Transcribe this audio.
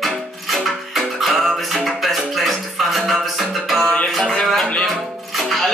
The club isn't the best place to find the lovers, at the bar is Jetzt hast du ein where I Problem. go.